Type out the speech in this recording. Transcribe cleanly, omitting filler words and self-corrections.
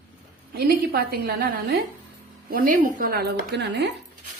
இன்னைக்கு பாத்தீங்களா நான் 1.75 அளவுக்கு நான்.